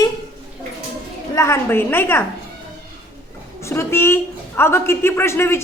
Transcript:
लहान बहीण नाही का? श्रुती, अगं किती प्रश्न.